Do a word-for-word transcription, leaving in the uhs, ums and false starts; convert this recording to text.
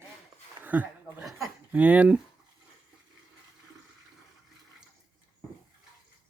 แม่น.